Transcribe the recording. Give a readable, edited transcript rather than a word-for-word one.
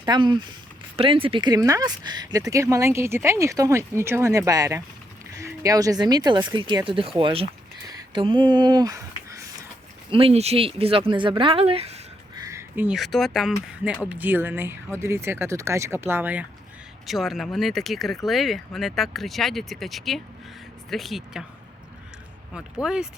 Там, в принципі, крім нас, для таких маленьких дітей ніхто нічого не бере. Я вже замітила, скільки я туди ходжу. Тому ми нічий візок не забрали і ніхто там не обділений. От дивіться, яка тут качка плаває. Чорна. Вони такі крикливі, вони так кричать, оці качки, страхіття. От поїзд.